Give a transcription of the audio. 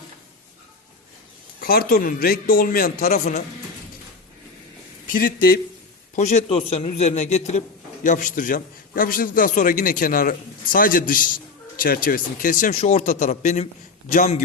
Kartonun renkli olmayan tarafını piritleyip poşet dosyanın üzerine getirip yapıştıracağım. Yapıştırdıktan sonra yine kenara sadece dış çerçevesini keseceğim. Şu orta taraf benim cam gibi.